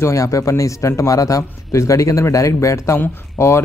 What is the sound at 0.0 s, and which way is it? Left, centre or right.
Speech, left.